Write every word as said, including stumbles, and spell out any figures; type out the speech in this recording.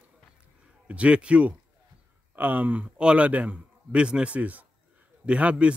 J Q, um, all of them businesses. They have businesses.